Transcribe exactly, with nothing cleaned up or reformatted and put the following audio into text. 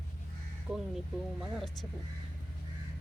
കൊങ്ങിണി പൂവുമ്മ നിറച്ച് പൂ.